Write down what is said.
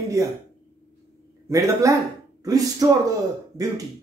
India made the plan to restore the beauty.